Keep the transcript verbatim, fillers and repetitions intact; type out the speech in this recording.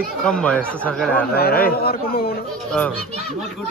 कम भयो जस्तो छ केटाहरूलाई है। अर्को मगाउनु। अँ।